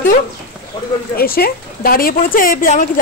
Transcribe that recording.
এসে দাঁড়িয়ে পড়েছে। আমাকে।